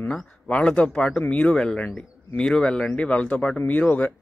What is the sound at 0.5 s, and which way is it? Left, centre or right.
Speech, centre.